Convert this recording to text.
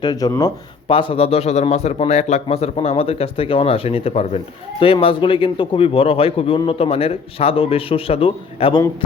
জন্য 5,000 10,000 মাছের পোনা, 1 লাখ মাছের পোনা আমাদের কাছ থেকে অনায়াসে নিতে পারবেন। তো এই মাছগুলি কিন্তু খুবই বড় হয়, খুবই উন্নত মানের, স্বাদও বেশ সুস্বাদু এবং।